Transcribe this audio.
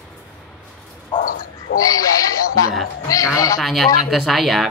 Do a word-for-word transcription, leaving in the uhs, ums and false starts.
Oh iya iya Pak. Iya. Kalau tanyanya ke saya.